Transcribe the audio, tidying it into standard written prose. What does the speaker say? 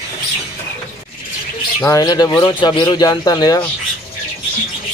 Nah, ini ada burung cabiru jantan ya.